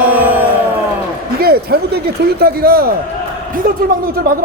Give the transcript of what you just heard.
이게 잘못된 게 조유탁이가 비서줄 막는 것처럼 막으면.